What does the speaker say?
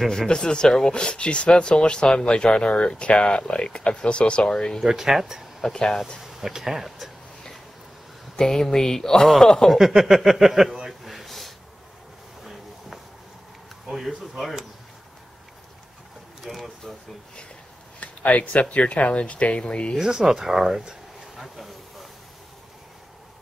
This is terrible. She spent so much time like drawing her cat. Like, I feel so sorry. Your cat? A cat. A cat. Danely. Oh. Yeah, you like me. Maybe. Oh, yours is hard. You almost got some. I accept your challenge, Danely. This is not hard. I thought it was hard.